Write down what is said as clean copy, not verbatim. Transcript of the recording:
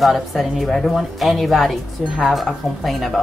About upsetting anybody. I don't want anybody to have a complaint about.